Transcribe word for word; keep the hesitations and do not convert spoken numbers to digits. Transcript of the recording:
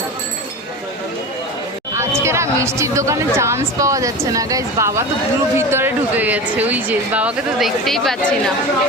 আজকে না মিষ্টির দোকানে চান্স পাওয়া যাচ্ছে না গাইজ। বাবা তো পুরো ভিতরে ঢুকে গেছে, ওই যে বাবাকে তো দেখতেই পাচ্ছি না।